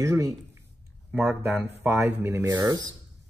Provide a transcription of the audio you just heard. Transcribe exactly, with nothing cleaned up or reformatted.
Usually mark down five millimeters.